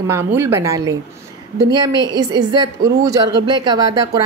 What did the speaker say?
मामूल बना लें। दुनिया में इस इज़्ज़त, उरूज और ग़ुबले का वादा कुरान।